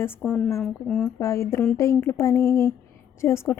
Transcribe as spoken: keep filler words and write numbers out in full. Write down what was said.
చేసుకున్నాం. ఒక ఇద్దరు ఉంటే ఇంట్లో పని చేసుకోవటం.